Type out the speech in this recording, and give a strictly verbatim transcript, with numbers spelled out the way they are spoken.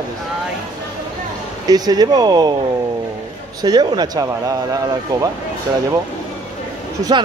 Y se llevó... Se llevó una chavala a la, a la alcoba. Se la llevó. Susana.